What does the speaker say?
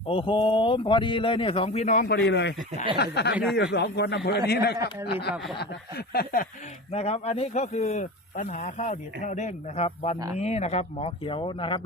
โอ้โห พอดีเลยเนี่ยสองพี่น้องพอดีเลย มีอยู่สองคนอำเภอนี้นะครับ มีสองคน นะครับ อันนี้ก็คือปัญหาข้าวดีดข้าวเด้งนะครับ วันนี้นะครับ หมอเขียวนะครับ